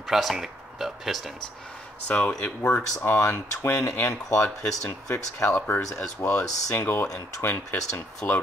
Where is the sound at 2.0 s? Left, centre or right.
Left.